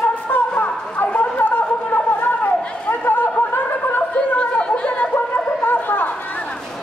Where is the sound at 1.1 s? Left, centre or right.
Left.